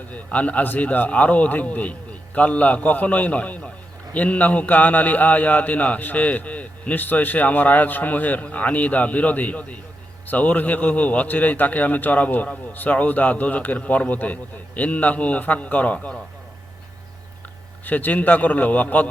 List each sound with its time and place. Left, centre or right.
0.1 s a man's voice: left
17.8 s a man's voice: left